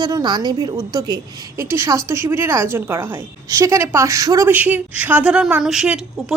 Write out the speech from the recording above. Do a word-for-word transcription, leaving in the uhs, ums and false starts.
যেন না নেভের উদ্যোগে একটি স্বাস্থ্য শিবিরের আয়োজন করা হয়। সেখানে পাঁচশোরও বেশি সাধারণ মানুষের।